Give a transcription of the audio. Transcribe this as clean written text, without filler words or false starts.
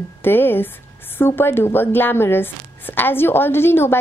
This super duper glamorous. So as you already know by